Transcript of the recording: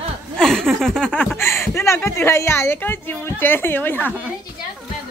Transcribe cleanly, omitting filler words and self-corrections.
Thế nào có chị là dài vậy có chị muốn chế thì bây giờ.